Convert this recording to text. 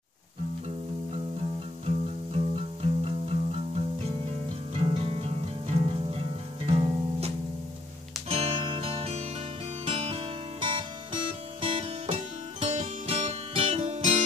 (no speech)